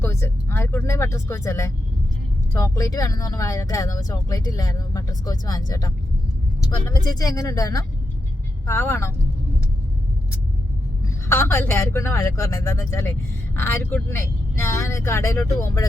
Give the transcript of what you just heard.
Scotch ആര്ക്കുട്ടിനെ butter scotch അല്ലേ? Chocolate വേണമെന്ന് പറഞ്ഞ വഴക്കായിരുന്നു. അപ്പോൾ ചോക്ലേറ്റ് ഇല്ലായിരുന്നു, ബട്ടർ സ്കോച്ച് വാങ്ങിച്ചേട്ടാ. പൊന്നമ്മ ചേച്ചി എങ്ങനെ ഉണ്ടായിരുന്നു? പാവാണോ? പാവല്ലേ? ആർക്കുണ്ടെ വഴക്ക് പറഞ്ഞത് എന്താന്ന് വെച്ചാലേ, ആര്ക്കുട്ടിനെ ഞാൻ കടയിലോട്ട് പോകുമ്പോഴൊക്കെ.